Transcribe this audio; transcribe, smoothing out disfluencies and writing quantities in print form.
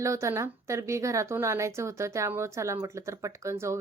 होतं ना, तर बी घरातून आणायचं होतं, त्यामुळं चला म्हटलं तर पटकन जाऊ.